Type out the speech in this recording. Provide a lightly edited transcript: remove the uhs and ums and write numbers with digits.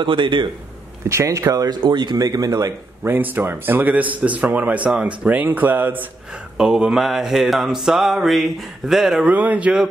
Look what they do. They change colors, or you can make them into like rainstorms. And look at this, this is from one of my songs. Rain clouds over my head. I'm sorry that I ruined your